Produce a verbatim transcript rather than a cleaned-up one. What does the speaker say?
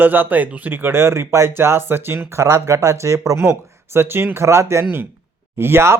जात आहे. दुसरीकडे रिपाईच्या सचिन खरात गटाचे प्रमुख सचिन खरात यांनी या.